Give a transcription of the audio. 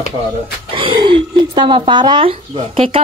Afară. Stăm afară? Da. Kay.